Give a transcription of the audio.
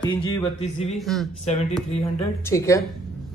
3 GB 32 GB 7300। ठीक है।